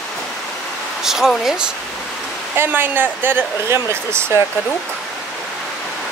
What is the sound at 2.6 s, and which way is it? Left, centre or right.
Speech, right.